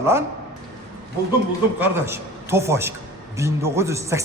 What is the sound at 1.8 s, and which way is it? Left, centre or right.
A man's voice, centre.